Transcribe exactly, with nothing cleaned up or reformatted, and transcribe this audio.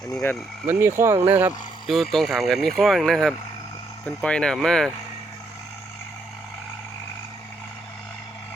อันนี้ก็มันมีคลองนะครับอยู่ตรงขามกับมีคลองนะครับ มันปล่อยน้ำมา